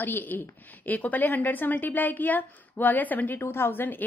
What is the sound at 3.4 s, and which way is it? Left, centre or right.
Speech, left.